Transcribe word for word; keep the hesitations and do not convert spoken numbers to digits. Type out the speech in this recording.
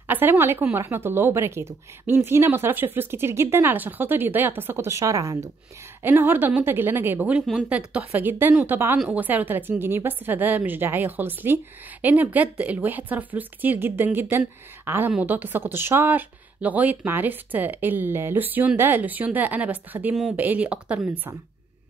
السلام عليكم ورحمة الله وبركاته. مين فينا ما صرفش فلوس كتير جدا علشان خاطر يضيع تساقط الشعر عنده؟ النهارده المنتج اللي أنا جايبه لك منتج تحفة جدا، وطبعا هو سعره تلاتين جنيه بس، فده مش دعاية خالص ليه، لأن بجد الواحد صرف فلوس كتير جدا جدا على موضوع تساقط الشعر لغاية ما عرفت اللوسيون ده. اللوسيون ده أنا بستخدمه بقالي أكتر من سنة.